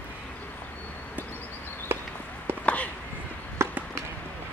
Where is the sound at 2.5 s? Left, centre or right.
Right.